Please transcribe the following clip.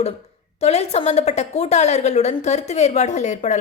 தொழில் சம்பந்தப்பட்ட கூட்டாளர்களுடன் கருத்து வேறுபாடுகள் ஏற்படலாம்.